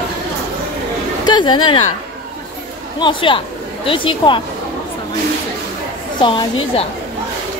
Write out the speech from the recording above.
个人的人，我选多几块？送啊橘子。